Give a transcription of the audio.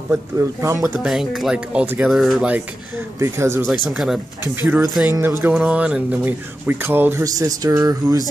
But the problem with the bank, like altogether, like because it was like some kind of computer thing that was going on, and then we called her sister, who's